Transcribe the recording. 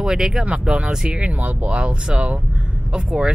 They got McDonald's here in Moalboal, so of course.